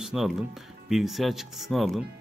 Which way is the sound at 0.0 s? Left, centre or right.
Centre.